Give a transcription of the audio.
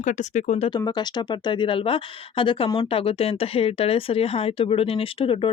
ಕಟ್ಟಿಸ್ಬೇಕು ಅಂತ ತುಂಬ ಕಷ್ಟಪಡ್ತಾ ಇದ್ದೀರಲ್ವ, ಅದಕ್ಕೆ ಅಮೌಂಟ್ ಆಗುತ್ತೆ ಅಂತ ಹೇಳ್ತಾಳೆ. ಸರಿ ಆಯಿತು ಬಿಡು, ನೀನು ಎಷ್ಟು ದೊಡ್ಡ.